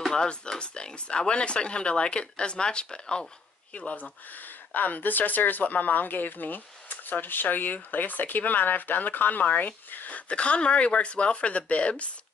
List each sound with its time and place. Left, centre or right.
0.6 s speech: left
4.7 s speech: left
9.8 s a sound: left
10.1 s speech: left